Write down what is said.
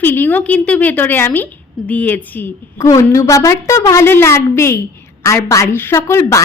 ফিলিংও কিন্তু ভেতরে আমি দিয়েছি। গন্নু বাবার তো ভালো লাগবেই, আর বাড়ির সকল।